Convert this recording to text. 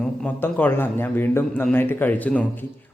മൊത്തം കൊള്ളാം. ഞാൻ വീണ്ടും നന്നായിട്ട് കഴിച്ചു നോക്കി.